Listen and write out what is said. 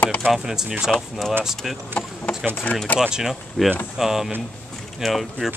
Have confidence in yourself in the last bit to come through in the clutch, you know? Yeah. And, you know, we were